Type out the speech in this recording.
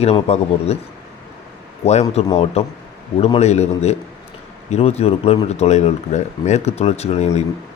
நம்ம பார்க்க போகிறது கோயம்புத்தூர் மாவட்டம் உடுமலையிலிருந்து 21 கிலோமீட்டர் தொலைவில் இருக்கிற மேற்கு தொடர்ச்சி மலைகளின்.